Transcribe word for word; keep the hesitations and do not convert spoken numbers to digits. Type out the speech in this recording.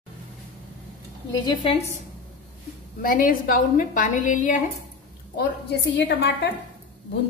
लीजिए फ्रेंड्स, मैंने इस बाउल में पानी ले लिया है और जैसे ये टमाटर भुन।